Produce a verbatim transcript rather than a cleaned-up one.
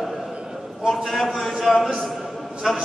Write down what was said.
Ortaya koyacağımız çalışma.